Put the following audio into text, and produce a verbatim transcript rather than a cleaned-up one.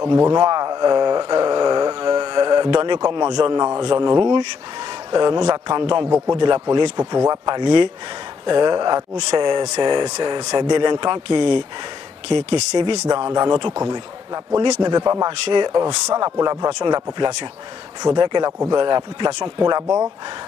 Bonoua euh, euh, donné comme zone, zone rouge. Euh, nous attendons beaucoup de la police pour pouvoir pallier euh, à tous ces, ces, ces, ces délinquants qui, qui, qui sévissent dans, dans notre commune. La police ne peut pas marcher sans la collaboration de la population. Il faudrait que la, la population collabore.